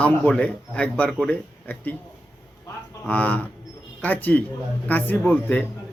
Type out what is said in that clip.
নাম বলে একবার করে একটি কাঁচি, কাঁচি বলতে।